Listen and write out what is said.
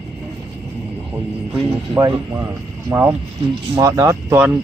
2 3មកដល់ទាន់។